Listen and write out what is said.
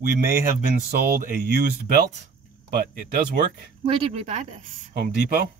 We may have been sold a used belt, but it does work. Where did we buy this? Home Depot.